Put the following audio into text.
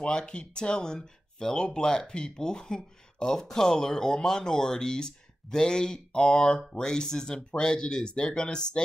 Why I keep telling fellow black people of color or minorities, they are racist and prejudiced. They're going to stay.